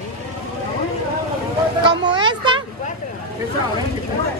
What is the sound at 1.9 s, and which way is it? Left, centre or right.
Speech, centre.